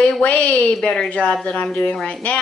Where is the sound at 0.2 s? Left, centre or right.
Left.